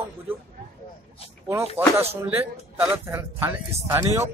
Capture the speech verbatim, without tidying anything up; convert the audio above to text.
গুজব কোনো কথা শুনলে তারা স্থানীয়।